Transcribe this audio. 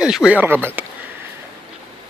شوية رغبت.